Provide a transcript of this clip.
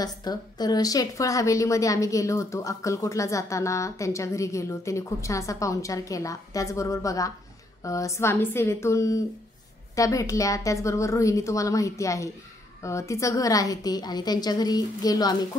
जास्त. तर शेटफळ हवेलीमध्ये आम्ही गेलो होतो. अक्कलकोटला जाताना त्यांच्या घरी गेलो, त्यांनी खूप छान असा पाहुणचार केला. त्याचबरोबर बघा स्वामी सेवेतून त्या भेटल्या. त्याचबरोबर रोहिणी तुम्हाला माहिती आहे, तिचं घर आहे ते, आणि त्यांच्या घरी गेलो आम्ही. खूप.